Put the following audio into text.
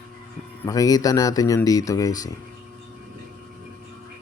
Makikita natin yun dito guys eh.